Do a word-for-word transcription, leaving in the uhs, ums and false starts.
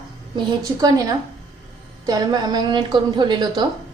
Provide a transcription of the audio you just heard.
मी हे चिकन आहे ना, त्याला मॅग्नेट करून ठेवलेलं होतं.